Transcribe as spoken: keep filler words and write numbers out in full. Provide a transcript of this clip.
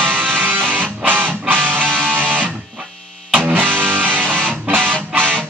(no speech)